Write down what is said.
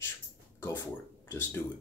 Go for it. Just do it.